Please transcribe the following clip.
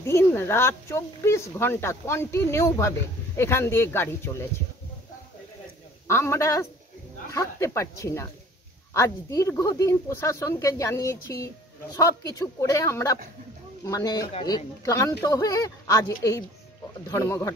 দিন রাত 24 ঘন্টা কন্টিনিউভাবে এখান দিয়ে গাড়ি চলেছে। আমরা থাকতে পারছি না। আজ দীর্ঘদিন প্রশাসনকে জানিয়েছি, সব কিছু করে আমরা মানে ক্লান্ত হয়ে আজ এই ধর্মঘট।